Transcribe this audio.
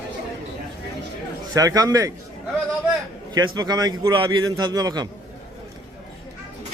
Serkan Bey. Evet abi. Kes bakalım iki kurabiyenin tadına bakalım.